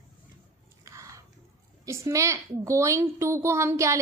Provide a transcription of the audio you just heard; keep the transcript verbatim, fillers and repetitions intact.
इसमें going to को हम क्या।